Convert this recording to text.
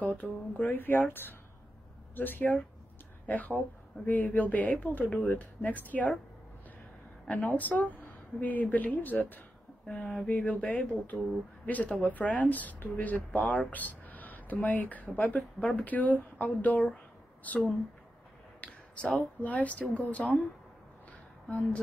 Go to graveyard this year. I hope we will be able to do it next year. And also we believe that we will be able to visit our friends, to visit parks, to make a barbecue outdoor soon. So life still goes on, and